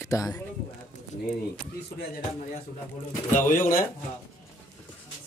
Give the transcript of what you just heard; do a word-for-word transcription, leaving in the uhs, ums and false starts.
है। नहीं नहीं। ना।